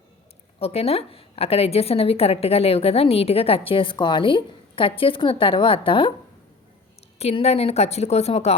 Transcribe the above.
ఓకేనా? అక్కడ ఎడ్జెస్ అనేవి కరెక్ట్గా లేవు కదా, నీట్గా కట్ చేసుకోవాలి. కట్ చేసుకున్న తర్వాత కింద నేను ఖర్చుల కోసం ఒక